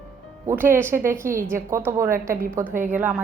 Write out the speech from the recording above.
উঠে এসে দেখি যে কত বড় একটা বিপদ হয়ে গেল। আমার।